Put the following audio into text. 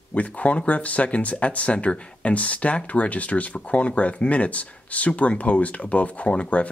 with chronograph seconds at center and stacked registers for chronograph minutes superimposed above chronograph